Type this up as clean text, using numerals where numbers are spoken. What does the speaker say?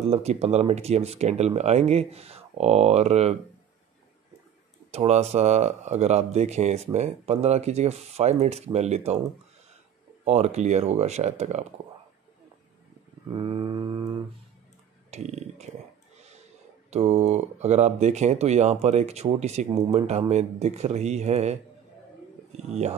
मतलब कि 15 मिनट की हम इस कैंडल में आएंगे और थोड़ा सा अगर आप देखें इसमें 15 की जगह 5 मिनट्स की मैं लेता हूँ और क्लियर होगा शायद तक आपको। ठीक है, तो अगर आप देखें तो यहाँ पर एक छोटी सी एक मूवमेंट हमें दिख रही है। यहाँ।